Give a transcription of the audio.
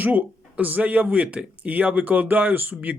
Можу заявити, і я викладаю.